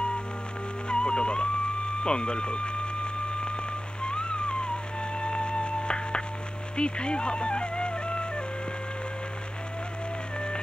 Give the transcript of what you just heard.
ওটো বাবা, মঙ্গল হোক। দীর্ঘায়ু হ বাবা।